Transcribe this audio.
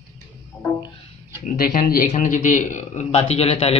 দেখেন যে এখানে যদি বাতি জ্বলে তাহলে।